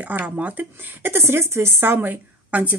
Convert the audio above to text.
Ароматы. Это средство из самой